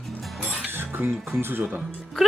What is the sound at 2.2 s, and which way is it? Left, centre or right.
Speech, centre.